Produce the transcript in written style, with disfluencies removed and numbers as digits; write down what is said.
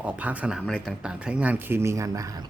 ออกภาคสนามอะไรต่างๆ ใช้งานเคมีงานทหาร